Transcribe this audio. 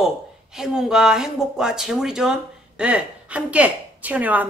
행운과 행복과 재물이 좀, 예, 함께 최근에와.